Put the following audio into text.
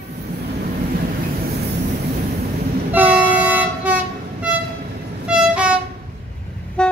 (no speech)